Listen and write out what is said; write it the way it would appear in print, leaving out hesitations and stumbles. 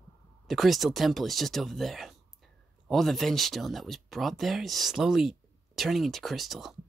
The Crystal Temple is just over there. All the Vengestone that was brought there is slowly turning into crystal.